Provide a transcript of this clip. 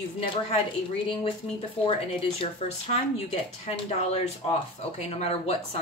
You've never had a reading with me before and it is your first time, you get $10 off, okay, no matter what sign.